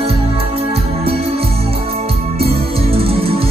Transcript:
(no speech)